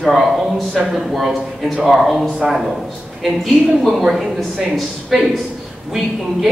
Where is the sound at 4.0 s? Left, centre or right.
Centre.